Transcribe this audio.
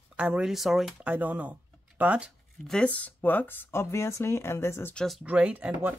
I'm really sorry, I don't know. But this works, obviously, and this is just great. And what